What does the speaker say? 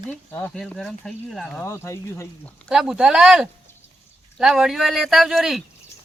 તેલ ગરમ થઈ ગયું લાગે. હા, થઈ ગયું, થઈ ગયું. લા બુધાલાલ, લા વડીઓ લેતા આવજો રી.